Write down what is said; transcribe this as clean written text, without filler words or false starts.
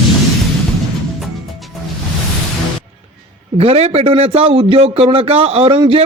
घरे पेटवण्याचा उद्योग करू नका, औरंगजेब.